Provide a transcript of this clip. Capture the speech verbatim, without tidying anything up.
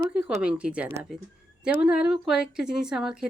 আমাকে কমেন্টে জানাবেন। যেমন আরও কয়েকটা জিনিস আমার ক্ষেত্রে।